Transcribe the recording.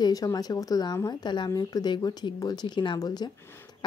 এইসব মাছের কত দাম হয়, তাহলে আমি একটু দেখবো ঠিক বলছি কি না বলছে।